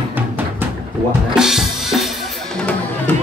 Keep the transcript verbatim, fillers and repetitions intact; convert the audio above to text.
ว่าแล้ว